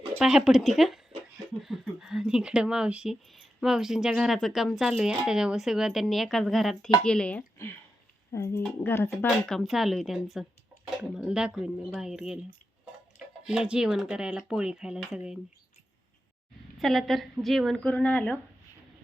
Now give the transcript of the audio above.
पाया पडते का? आणि इकडं मावशींच्या घराचं काम चालू आहे, त्याच्यामुळे सगळं त्यांनी एकाच घरात हे केलं आहे आणि घराचं बांधकाम चालू आहे त्यांचं. तुम्हाला दाखवेन मी बाहेर गेल्या. या जेवण करायला, पोळी खायला सगळ्यांनी. चला तर जेवण करून आलो.